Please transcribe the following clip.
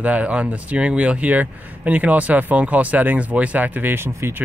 That on the steering wheel here. And you can also have phone call settings, voice activation features.